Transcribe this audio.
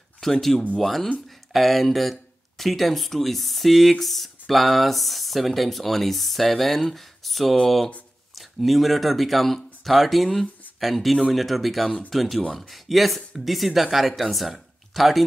21, and 3 times 2 is 6 plus 7 times 1 is 7. So numerator become 13 and denominator become 21. Yes, this is the correct answer. 13.